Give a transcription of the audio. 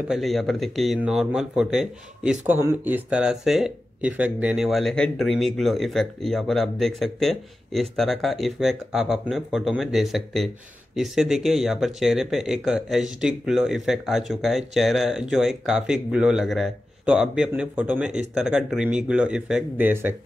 पहले यहाँ पर देखिए ये नॉर्मल फोटो है, इसको हम इस तरह से इफेक्ट देने वाले हैं, dreamy glow effect. यहाँ पर आप देख सकते हैं इस तरह का इफेक्ट आप अपने फोटो में दे सकते हैं। इससे देखिए यहाँ पर चेहरे पे एक HD glow effect आ चुका है, चेहरा जो है काफ़ी ग्लो लग रहा है। तो आप भी अपने फोटो में इस तरह का dreamy glow effect दे सकते।